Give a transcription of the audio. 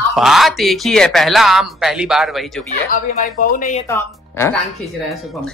बात एक ही है, पहला आम पहली बार, वही जो भी है। अभी हमारी बहू नहीं है तो हम टांग खींच रहे हैं शुभम।